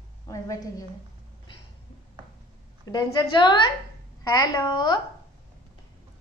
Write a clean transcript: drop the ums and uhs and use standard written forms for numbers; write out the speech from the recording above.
और बैठे गए। Danger zone, hello.